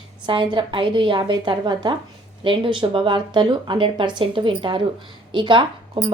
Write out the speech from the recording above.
సాయంత్రం 5:50 తర్వాత రెండు శుభవార్తలు 100% వింటారు. ఇక.